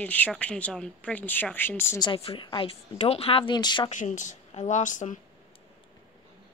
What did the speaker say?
Instructions on brake instructions since I don't have the instructions. I lost them.